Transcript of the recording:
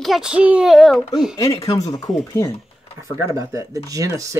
Pikachu! Ooh, and it comes with a cool pin. I forgot about that. The Genesect.